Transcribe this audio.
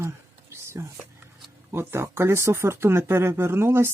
Все. Отак. Колесо фортуни перевернулось.